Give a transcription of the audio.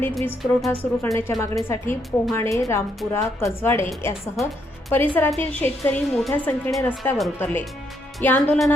वीज पुरवठा सुरू करण्याच्या मागणीसाठी पोहाणे, रामपुरा, कजवाडे यासह परिसरातील शेतकरी मोठ्या संख्येने रस्त्यावर उतरले. या आंदोलनात.